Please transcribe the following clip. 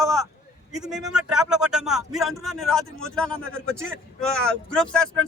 ఇది మేమేమో ట్రాప్ లో పడ్డామా? మీరు అంటున్నారు నేను రాత్రి మోతిలాల్ దగ్గరికి వచ్చి గ్రూప్ సస్పెన్స్.